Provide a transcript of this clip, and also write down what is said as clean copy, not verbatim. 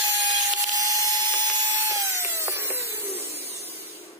(no speech)